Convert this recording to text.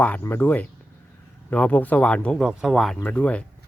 ว่านมาด้วย เนาะพกสว่านพกดอกสว่านมาด้วย